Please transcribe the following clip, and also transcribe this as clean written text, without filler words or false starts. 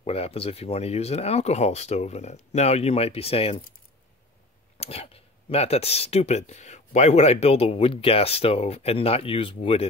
What happens if you want to use an alcohol stove in it? Now, you might be saying, Matt, that's stupid. Why would I build a wood gas stove and not use wood in